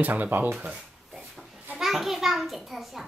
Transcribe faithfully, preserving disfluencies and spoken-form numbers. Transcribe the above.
场的保护壳。对，爸爸，你可以帮我们剪特效。